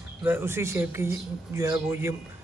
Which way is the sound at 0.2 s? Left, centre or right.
Centre.